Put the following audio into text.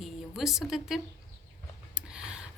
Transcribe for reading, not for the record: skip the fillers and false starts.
Її висадити.